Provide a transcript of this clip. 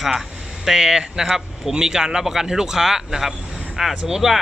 คาแต่นะครับผมมีการรับประกันให้ลูกค้านะครับ สมมุติว่า